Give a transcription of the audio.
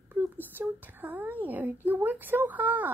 Booby's so tired. You work so hard.